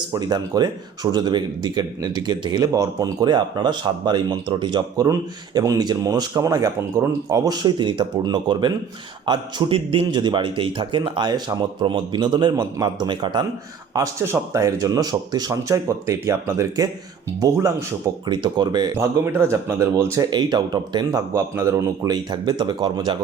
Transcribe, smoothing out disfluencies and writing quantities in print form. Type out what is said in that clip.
পরিধান করে সূর্যদেবের দিকে ঢেলে বা অর্পণ করে আপনারা 7বার এই মন্ত্রটি জপ করুন এবং নিজের মনস্কামনা জ্ঞাপন করুন, অবশ্যই তিনি তা পূর্ণ করবেন। আজ ছুটির দিন যদি বাড়িতেই থাকেন, আয়েস আমোদ প্রমোদ বিনোদনের মাধ্যমে কাটান। আসছে সপ্তাহের জন্য শক্তি সঞ্চয় করতে এটি আপনাদেরকে বহুলাংশ উপকৃত করবে। ভাগ্য মিটার আজ আপনাদের বলছে 8 out of 10। ভাগ্য আপনাদের অনুকূলেই থাকবে, তবে কর্মজাগরণ।